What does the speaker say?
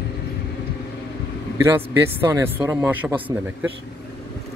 Biraz 5 saniye sonra marşa basın demektir.